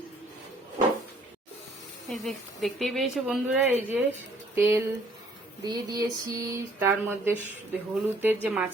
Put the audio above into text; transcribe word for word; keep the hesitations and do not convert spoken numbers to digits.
এই দেখতেই পেয়েছো বন্ধুরা, এই যে তেল দিয়ে দিয়েছি, তার মধ্যে হলুদের যে মাছ।